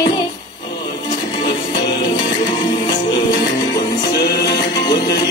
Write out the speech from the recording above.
أفقاك وانساك.